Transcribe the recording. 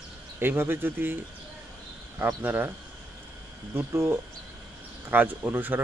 এইভাবে যদি আপনারা দুটো কাজ অনুসরণ।